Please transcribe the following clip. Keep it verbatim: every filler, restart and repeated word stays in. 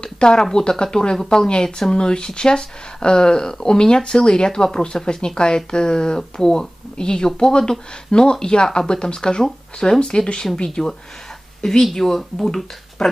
Та работа, которая выполняется мною сейчас, у меня целый ряд вопросов возникает по ее поводу, но я об этом скажу в своем следующем видео. Видео будут